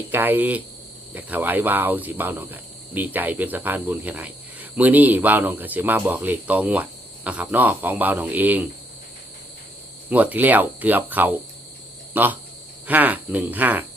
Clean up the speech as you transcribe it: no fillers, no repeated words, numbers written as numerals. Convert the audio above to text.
ไก่ อยากถวายวาวสิบ่าวหนองก็ดีใจเป็นสะพานบุญเฮ็ดให้มื้อนี้บ่าวหนองก็สิมาบอกเลขต่องวดนะครับเนาะของบ่าวหนองเอง งวดที่แล้วเกือบเข้า เนาะ515